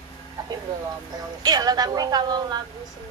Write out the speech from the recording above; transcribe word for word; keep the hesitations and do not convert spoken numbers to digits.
Tapi belum rilis. Iya, lagu. Tapi kalau lagu.